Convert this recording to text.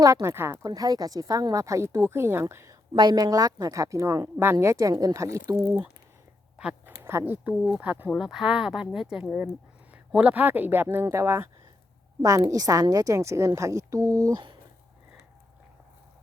ลักนะคะคนไทยก็สิฟังว่าผักอีตูคืออหยังใบแมงลักนะคะพี่น้องบ้านยายแจงเอิ้นผักอีตู ผักอีตูผักโหระพาบ้านยายแจงเอิ้นโหระพาก็อีกแบบหนึ่งแต่ว่า บ้านอีสานยายแจงสิเอิ้นผักอีตู